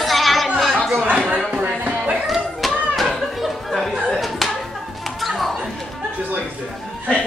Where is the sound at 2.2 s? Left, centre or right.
Centre.